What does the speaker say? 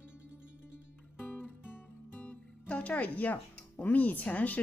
到这儿一样，我们以前是。